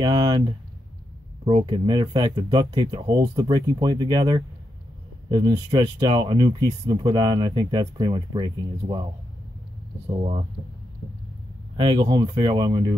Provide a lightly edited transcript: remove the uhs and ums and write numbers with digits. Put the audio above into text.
Beyond broken. Matter of fact, the duct tape that holds the BreakingPoint together has been stretched out. A new piece has been put on, and I think that's pretty much breaking as well. So I gotta go home and figure out what I'm gonna do.